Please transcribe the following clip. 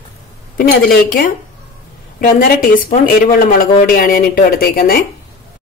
പിന്നെ അതിലേക്ക് ഒരു 1.5 ടീസ്പൂൺ എരിവുള്ള മുളക് പൊടിയാണ് ഞാൻ ഇട്ട് കൊടുത്തേക്കുന്നത്.